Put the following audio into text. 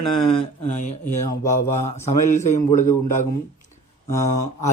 சமையல் செய்யும் பொழுது உண்டாகும்.